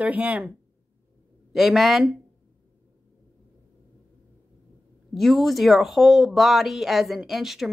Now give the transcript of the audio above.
Him. Amen. Use your whole body as an instrument.